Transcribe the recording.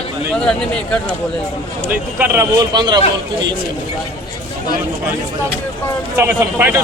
15 नाही, मी 18 बोलेल. नाही, तू 18 बोल, 15 बोल, तुम्ही. चला चला.